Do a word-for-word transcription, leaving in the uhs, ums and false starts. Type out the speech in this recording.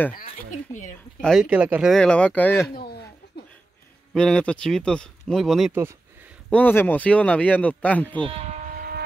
Ahí que la carrera de la vaca ella. No. Miren estos chivitos muy bonitos. Uno se emociona viendo tanto.